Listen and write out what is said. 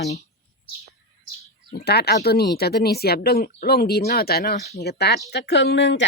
นี่ ตัดเอาตัวนี้จ้ะ ตัวนี้เสียบลงดินเนาะจ้ะเนาะ นี่ก็ตัดจักครึ่งหนึ่งจ้ะ